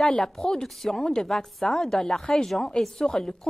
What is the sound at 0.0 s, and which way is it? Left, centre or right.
A woman's voice, centre.